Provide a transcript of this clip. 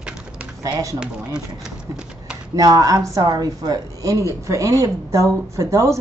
Fashionable entrance. No, I'm sorry for those.